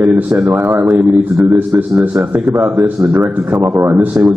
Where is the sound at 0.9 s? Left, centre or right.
Centre.